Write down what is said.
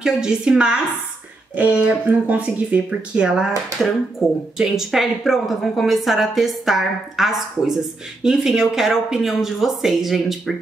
Que eu disse, mas não consegui ver porque ela trancou. Gente, pele pronta, vamos começar a testar as coisas. Enfim, eu quero a opinião de vocês, gente, porque